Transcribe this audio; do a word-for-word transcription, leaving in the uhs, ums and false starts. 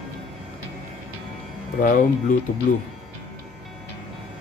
From blue to blue.